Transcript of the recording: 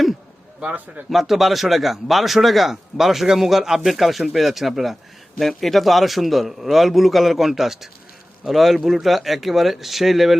1200 টাকা। মাত্র 1200 টাকা, 1200 টাকা, 1200 টাকা মুগার আপডেট কালেকশন পেয়ে যাচ্ছেন আপনারা। দেখেন, এটা তো আরও সুন্দর, royal blue colour contrast, royal ব্লুটা একেবারে সেই লেভেল।